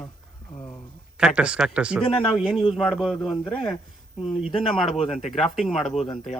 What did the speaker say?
Cactus. ಇದನ್ನ ನಾವು ಏನು ಯೂಸ್ ಮಾಡ್ಬೋದು ಅಂದ್ರೆ ಇದನ್ನ ಮಾಡ್ಬೋದಂತೆ, ಗ್ರಾಫ್ಟಿಂಗ್ ಮಾಡ್ಬೋದಂತೆ.